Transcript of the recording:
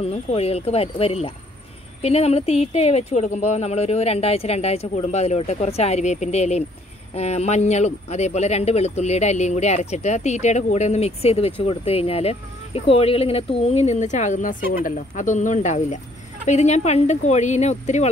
ഒന്നും കോഴികൾക്ക് വരില്ല. പിന്നെ നമ്മൾ തീറ്റ വെച്ച് കൊടുക്കുമ്പോൾ നമ്മളൊരു രണ്ടാഴ്ച രണ്ടാഴ്ച കൂടുമ്പോൾ അതിലോട്ട് കുറച്ച് ആര്യവേപ്പിന്റെ ഇലയും മഞ്ഞളും അതേപോലെ 2 വെളുത്തുള്ളിയുടെ അല്ലിയും കൂടി അരച്ചിട്ട് ആ തീറ്റയുടെ കൂടെ ഒന്ന് മിക്സ് ചെയ്ത് വെച്ച് കൊടുത്തു കഴിഞ്ഞാൽ ഈ കോഴികളിങ്ങനെ തൂങ്ങി നിന്ന് ചാകുന്ന അസുഖമുണ്ടല്ലോ, അതൊന്നും ഉണ്ടാവില്ല. അപ്പോൾ ഇത് ഞാൻ പണ്ട് കോഴീനെ ഒത്തിരി